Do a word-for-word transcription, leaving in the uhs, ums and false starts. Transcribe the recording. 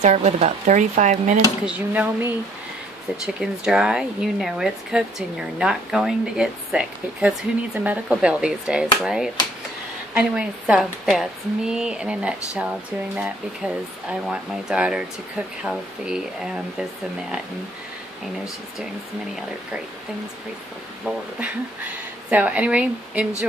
Start with about thirty-five minutes, 'cause you know me. If the chicken's dry, you know it's cooked and you're not going to get sick, because who needs a medical bill these days, right? Anyway, so that's me in a nutshell doing that because I want my daughter to cook healthy and this and that, and I know she's doing so many other great things, praise the Lord. So anyway, enjoy.